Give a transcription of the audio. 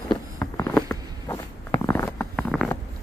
(no speech)